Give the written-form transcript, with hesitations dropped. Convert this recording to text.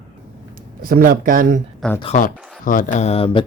สำหรับการถอดแบต